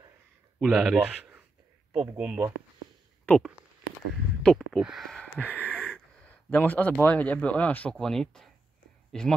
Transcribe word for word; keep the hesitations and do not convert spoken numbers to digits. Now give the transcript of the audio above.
Uláris. Pop gomba. Top. Top pop. De most az a baj, hogy ebből olyan sok van itt, és ma.